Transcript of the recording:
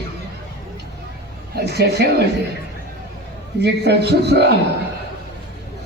आणि त्याच्यामध्ये जे कर्तृत्ववान.